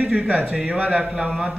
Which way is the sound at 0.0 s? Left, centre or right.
Right.